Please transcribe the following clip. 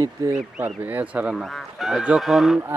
নিতে পারবে, এছাড়া না। আর যখন